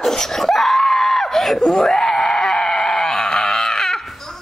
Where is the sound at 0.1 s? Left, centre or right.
Centre.